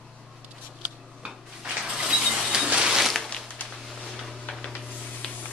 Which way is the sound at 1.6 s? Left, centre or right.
Centre.